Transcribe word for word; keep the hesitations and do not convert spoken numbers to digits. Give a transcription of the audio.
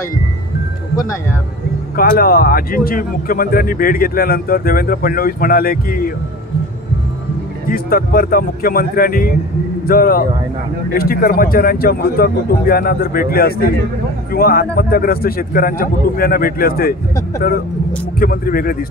नाही यार. काल आजींची मुख्यमंत्र्यांनी भेट घेतल्यानंतर देवेंद्र फडणवीस म्हणाले की तीच तत्परता मुख्यमंत्र्यांनी जर एस टी कर्मचाऱ्यांच्या मृत कुटुंबियांना जर भेटले असते किंवा आत्महत्याग्रस्त शेतकऱ्यांच्या कुटुंबियांना भेटले असते तर मुख्यमंत्री वेगळे दिसले.